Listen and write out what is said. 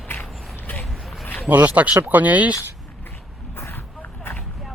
Możesz tak szybko nie iść?